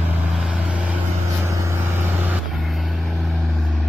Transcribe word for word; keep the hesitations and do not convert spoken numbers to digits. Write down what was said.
(no speech)